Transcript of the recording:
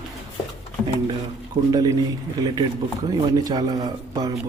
And Kundalini related book, ఇవన్నీ చాలా బాగా.